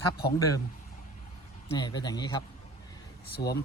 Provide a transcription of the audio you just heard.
ทับของเดิม นี่เป็นอย่างนี้ครับ สวม